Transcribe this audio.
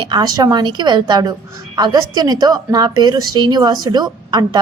ఆశ్రమానికి వెళ్తాడు. అగస్త్యునితో నా పేరు శ్రీనివాసుడు అంటాడు.